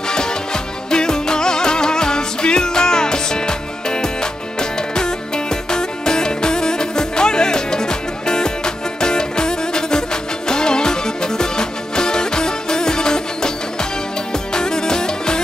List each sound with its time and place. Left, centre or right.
0.8 s music: centre
14.5 s music: centre